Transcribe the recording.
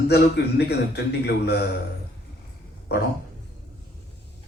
அந்த அளவுக்கு இன்றைக்கி அந்த ட்ரெண்டிங்கில் உள்ள படம்.